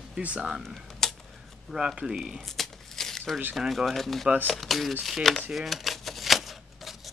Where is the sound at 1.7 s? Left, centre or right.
Centre.